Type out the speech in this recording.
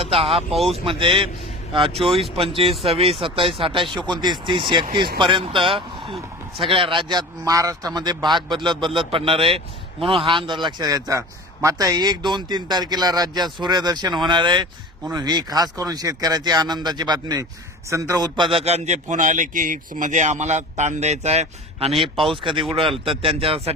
आता हा पाऊस म्हणजे 24, 25, 26, 27, 28, 29, 30, 31 पर्यंत सगळ्या राज्यात महाराष्ट्रामध्ये भाग बदलत बदलत पडणार आहे, म्हणून हा अंदाज लक्षात घ्यायचा. मग आता 1, 2, 3 तारखेला राज्यात सूर्यदर्शन होणार आहे, म्हणून ही खास करून शेतकऱ्याची आनंदाची बातमी. संत्र उत्पादकांचे फोन आले की म्हणजे आम्हाला ताण द्यायचा आहे आणि हे पाऊस कधी उडल, तर त्यांच्यासाठी.